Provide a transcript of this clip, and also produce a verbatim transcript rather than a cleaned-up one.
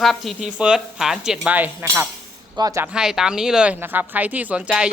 ครับ ที ที First ผาน เจ็ด ใบนะครับ ก็จัดให้ตามนี้เลยนะครับ ใครที่สนใจ